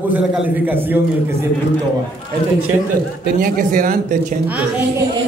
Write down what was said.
Puse la calificación y el que sí es bruto va. Este Chente tenía que ser antes, Chente. Ah, es que